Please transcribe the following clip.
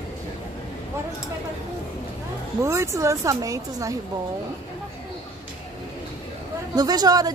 Agora a gente vai para a cozinha, tá? Muitos lançamentos na Ribon. Não vejo a hora.